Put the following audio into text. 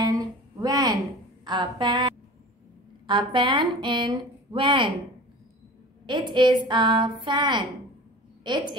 Van, a pan in van. It is a fan. It